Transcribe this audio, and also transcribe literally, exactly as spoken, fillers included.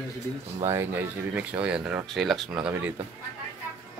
Ang bahay niya, si B Mix. Oh, yan, relax, relax muna kami dito.